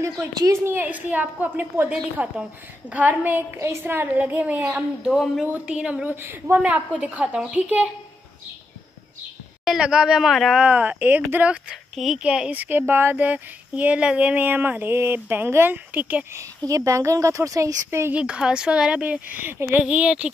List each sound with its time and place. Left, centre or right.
0.5 s a woman's voice: right
0.8 s speech: right
5.1 s speech: centre
5.4 s speech: centre
6.0 s speech: right
6.7 s speech: centre
9.7 s speech: centre
10.6 s speech: centre
11.9 s speech: centre
12.2 s speech: centre
16.3 s a woman's voice: right
18.1 s speech: centre
19.8 s speech: centre